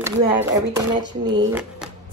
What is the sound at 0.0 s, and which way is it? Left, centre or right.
Speech, centre.